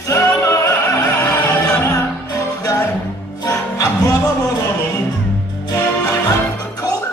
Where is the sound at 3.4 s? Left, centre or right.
Left.